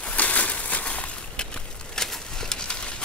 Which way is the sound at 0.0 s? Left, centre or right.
Left.